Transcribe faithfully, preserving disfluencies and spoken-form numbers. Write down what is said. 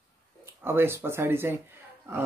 अब यस पछाडि चाहिँ।